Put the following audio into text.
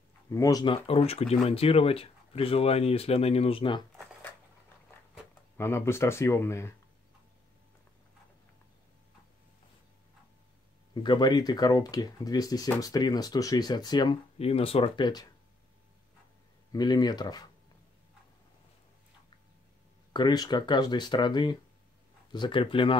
Можно ручку демонтировать при желании, если она не нужна. Она быстросъемная. Габариты коробки 273 на 167 и на 45 миллиметров. Крышка каждой стороны закреплена.